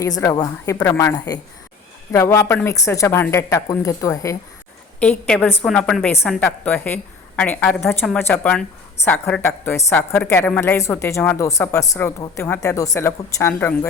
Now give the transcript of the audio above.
रवा हे प्रमाण आहे. रवा आपण मिक्सरच्या भांड्यात टाकून घेतो आहे. 1 टेबलस्पून आपण बेसन टाकतो आहे आणि अर्धा चम्मच आपण साखर टाकतो आहे. साखर कॅरमलाइज होते जेव्हा डोसा पसरवतो तेव्हा त्या डोस्याला खूप छान रंग.